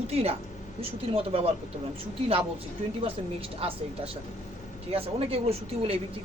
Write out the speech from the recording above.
সুতি না, আপনি সুতির মতো ব্যবহার করতে পারবেন। সুতি না বলছি, 20% মিক্সড আছে এটার সাথে, ঠিক আছে। অনেকে এগুলো সুতি বলে বিক্রি।